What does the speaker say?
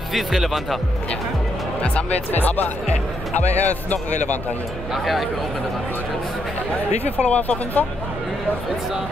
Sie ist relevanter. Ja, das haben wir jetzt fest. Aber er ist noch relevanter hier. Ach ja, ich bin auch relevant, Leute. Wie viele Follower hast du auf Insta? Auf Insta?